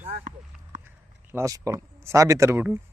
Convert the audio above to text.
Last ball ಸಾಬಿತರ್ ಬಿಡು.